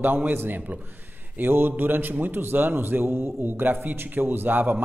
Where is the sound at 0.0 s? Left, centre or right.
Right.